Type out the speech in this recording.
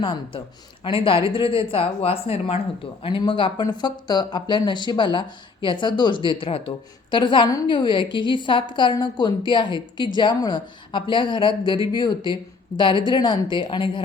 नांदतं आणि दारिद्र्यतेचा वास निर्माण होतो आणि मग आपण फक्त आपल्या नशिबाला याचा दोष देत राहतो. तर जाणून घेऊया की ही 7 कारणं कोणती आहेत की ज्यामुळं आपल्या घरात गरिबी होते, दारिद्र्य नांदते आणि घरात.